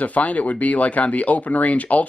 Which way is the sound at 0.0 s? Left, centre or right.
Left.